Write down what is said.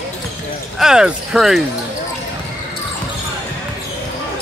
That's crazy.